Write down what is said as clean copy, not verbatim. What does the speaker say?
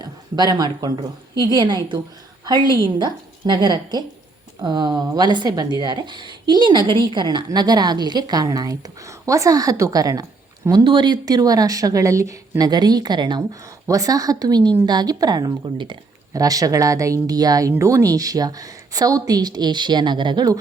ಬರಮಾಡಿಕೊಂಡ್ರು. ಈಗೇನಾಯಿತು? ಹಳ್ಳಿಯಿಂದ ನಗರಕ್ಕೆ ವಲಸೆ ಬಂದಿದ್ದಾರೆ. ಇಲ್ಲಿ ನಗರೀಕರಣ, ನಗರ ಆಗಲಿಕ್ಕೆ ಕಾರಣ ಆಯಿತು. ವಸಾಹತುಕರಣ. ಮುಂದುವರಿಯುತ್ತಿರುವ ರಾಷ್ಟ್ರಗಳಲ್ಲಿ ನಗರೀಕರಣವು ವಸಾಹತುವಿನಿಂದಾಗಿ ಪ್ರಾರಂಭಗೊಂಡಿದೆ. ರಾಷ್ಟ್ರಗಳಾದ India, Indonesia, South East Asia ನಗರಗಳು.